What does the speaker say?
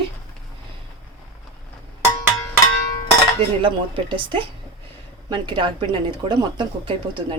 దీన్ని ఇలా మూత పెట్టేస్తే మనకి రాగిపిండి అనేది కూడా మొత్తం కుక్ అయిపోతుందండి.